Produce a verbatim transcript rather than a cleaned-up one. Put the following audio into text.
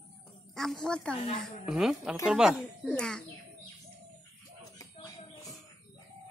আমি করতাম না। হুম, আর করবা? না।